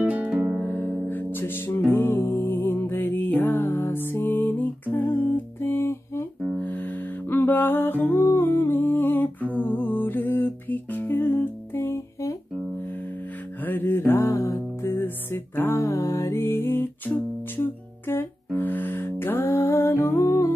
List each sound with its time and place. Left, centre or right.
0.0 s music: right
0.7 s music: left
6.6 s music: left
13.6 s mantra: left
14.3 s music: left
15.8 s music: left